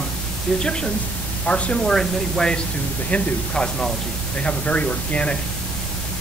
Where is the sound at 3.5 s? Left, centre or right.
Centre.